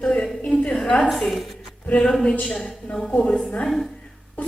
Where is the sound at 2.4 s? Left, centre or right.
Centre.